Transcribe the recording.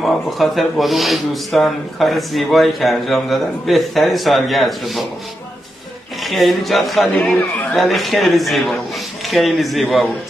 ما به خاطر قدوم دوستان، کار زیبایی که انجام دادن، بهترین سالگرد شد بابا. خیلی جات خالی بود ولی خیلی زیبا بود، خیلی زیبا بود.